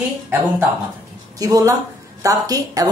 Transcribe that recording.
কি এবং তাপমাত্রা কি? কি বললাম? তাপ কি এবং